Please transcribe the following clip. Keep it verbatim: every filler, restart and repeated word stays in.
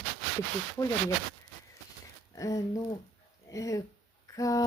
Такий колір, як, ну,